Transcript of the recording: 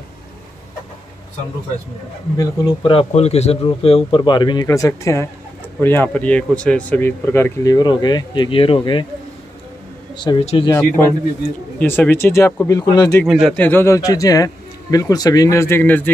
Sunroof है इसमें। बिल्कुल ऊपर आप खोल के सनरूफ है, ऊपर बाहर भी निकल सकते हैं। और यहाँ पर ये कुछ सभी प्रकार के लीवर हो गए, ये गियर हो गए, सभी चीज़ें आपको, ये सभी चीज़ें आपको बिल्कुल नज़दीक मिल जाती हैं। जो जो चीज़ें हैं बिल्कुल सभी नज़दीक नज़दीक।